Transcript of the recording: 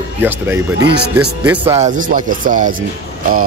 Yesterday, but this size, it's like a size.